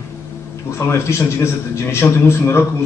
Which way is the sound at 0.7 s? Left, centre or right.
Left.